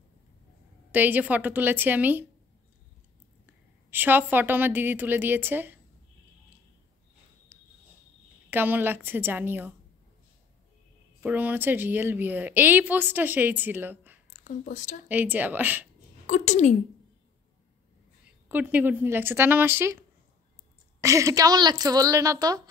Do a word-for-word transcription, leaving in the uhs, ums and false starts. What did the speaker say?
তো এই যে ফটো তুলেছি আমি, সব ফটো আমার দিদি তুলে দিয়েছে। কেমন লাগছে জানিও। পুরো মনে হচ্ছে রিয়েল বিয়ে। এই পোস্টটা সেই ছিল। কোন পোস্টটা? এই যে আবার কুটনি কুটনি কুটনি লাগছে, তা না মাসি? কেমন লাগছে বললে না তো?